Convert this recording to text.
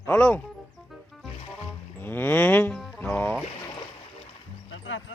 No, Long. No.